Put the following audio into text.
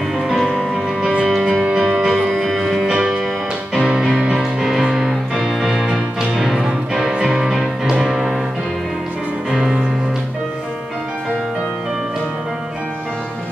(no speech)